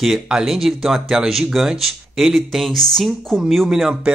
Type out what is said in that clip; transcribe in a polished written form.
Que além de ele ter uma tela gigante, ele tem 5.000 mAh